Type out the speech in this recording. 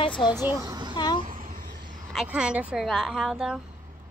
I told you how. I kind of forgot how though.